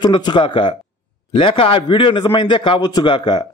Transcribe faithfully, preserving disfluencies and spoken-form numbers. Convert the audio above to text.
ఉండొచ్చు కాక, లేక ఆ వీడియో నిజమైందే కావచ్చుగాక.